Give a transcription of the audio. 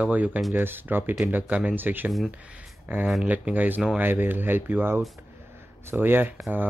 You can just drop it in the comment section and let me guys know. I will help you out. So yeah,